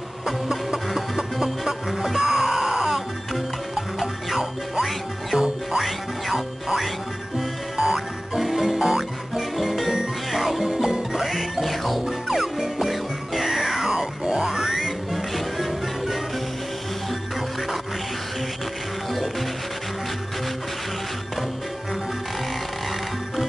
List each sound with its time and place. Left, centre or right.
0.8 s music: centre
2.9 s music: centre
10.3 s music: centre
10.6 s music: centre
11.7 s music: centre
12.3 s music: centre
12.8 s music: centre
14.7 s music: centre